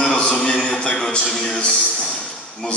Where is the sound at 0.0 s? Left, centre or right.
Centre.